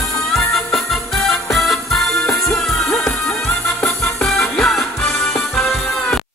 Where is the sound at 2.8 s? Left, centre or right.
Left.